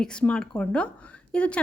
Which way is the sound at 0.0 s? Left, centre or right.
Centre.